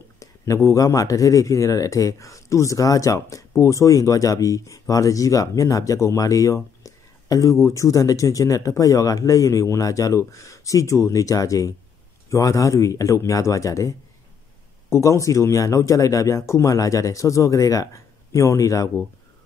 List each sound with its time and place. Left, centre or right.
0.2 s speech: left